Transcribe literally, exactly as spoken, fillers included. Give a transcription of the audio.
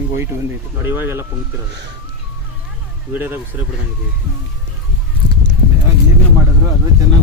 White ಬಂದೈತೆ. ನೋಡಿ, ಇವಾಗೆಲ್ಲ ಪೊಂಗ್ತಿರೋದು. ವಿಡಿಯೋದಾಗ ಉಸಿರೇ ಬಿಡ್ದಂಗಿದೆ. ಏನೇ ಮಾಡಿದ್ರು ಅದು ಚೆನ್ನಾಗಿ.